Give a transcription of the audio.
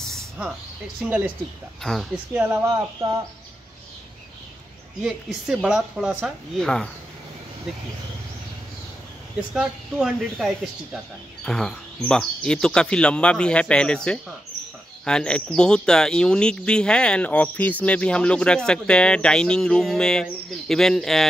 हाँ, एक single stick का। हाँ। इसके अलावा आपका ये इससे बड़ा थोड़ा सा ये, हाँ। देखिए इसका 200 का एक स्टिक आता है। हाँ, वाह, ये तो काफ़ी लंबा भी है पहले से। हाँ, हाँ। एंड एक बहुत यूनिक भी है। एंड ऑफिस में भी हम लोग रख सकते हैं, डाइनिंग रूम में, इवन।